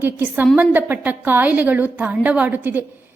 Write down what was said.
ಸಂಬಂಧಪಟ್ಟ ಕಾಯಿಲೆಗಳು ತಾಂಡವಾಡುತ್ತಿದೆ.